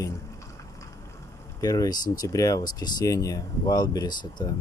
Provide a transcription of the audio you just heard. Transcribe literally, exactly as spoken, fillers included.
Первое сентября, воскресенье, Wildberries, это.